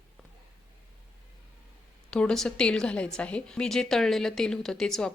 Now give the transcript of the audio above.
थोडंसं तेल घालायचं आहे. मी जे तळलेलं तेल होतं तेच.